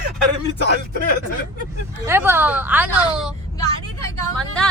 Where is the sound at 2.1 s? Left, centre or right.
Centre.